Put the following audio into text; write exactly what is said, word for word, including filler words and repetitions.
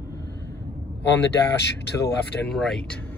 on the dash to the left and right.